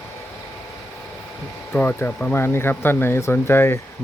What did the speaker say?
ก็จะประมาณนี้ครับท่านไหนสนใจ